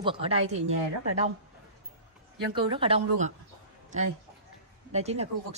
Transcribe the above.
Khu vực ở đây thì nhà rất là đông, dân cư rất là đông luôn ạ. Đây chính là khu vực.